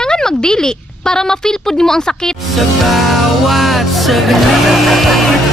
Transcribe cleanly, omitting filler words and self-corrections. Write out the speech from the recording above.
Kailangan magdili para ma-feel pud nimo ang sakit. Sa bawat saglit.